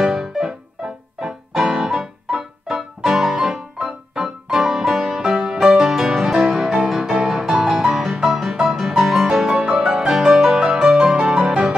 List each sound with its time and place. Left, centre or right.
0.0 s music: centre
0.4 s music: centre
3.7 s music: right
4.2 s music: centre
9.5 s music: centre